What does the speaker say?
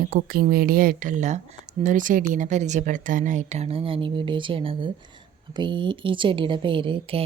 Cooking video ആയിട്ടല്ല, ഇന്നൊരു ചെടീനെ പരിചയപ്പെടുത്താനായിട്ടാണ് ഞാൻ ഈ വീഡിയോ ചെയ്യണത്. അപ്പോൾ ഈ ചെടിയുടെ പേര്.